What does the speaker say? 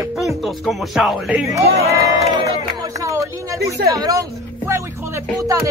Puntos como Shaolin. Puntos como Shaolin, el muy cabrón. Fuego, hijo de puta, de